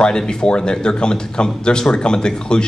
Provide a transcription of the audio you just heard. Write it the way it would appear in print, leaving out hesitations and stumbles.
Tried it before, and they're sort of coming to the conclusion.